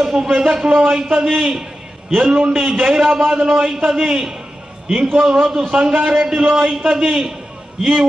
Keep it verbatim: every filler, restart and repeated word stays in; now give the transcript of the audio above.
రేపు మెదక్లో అవుతుంది, ఎల్లుండి జహీరాబాద్లో అవుతుంది, ఇంకో రోజు సంగారెడ్డిలో అవుతుంది. ఈ.